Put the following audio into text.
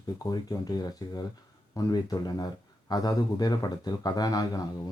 கோரிக்கை ஒன்றை ரசிகர்கள் முன்வைத்துள்ளனர். அதாவது குபேர படத்தில் கதாநாயகனாகவும்.